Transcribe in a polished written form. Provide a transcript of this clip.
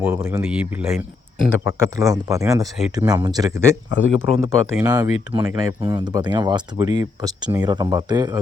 போது பார்த்திங்கன்னா இந்த இபி லைன் இந்த பக்கத்தில் தான் வந்து பார்த்திங்கன்னா அந்த சைட்டுமே அமைஞ்சிருக்குது. அதுக்கப்புறம் வந்து பார்த்திங்கன்னா வீட்டு மனைக்குனா எப்பவுமே வந்து பார்த்திங்கன்னா வாஸ்துபடி ஃபஸ்ட்டு நீரோட்டம் பார்த்து.